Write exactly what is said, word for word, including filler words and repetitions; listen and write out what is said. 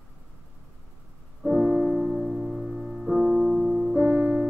(no speech)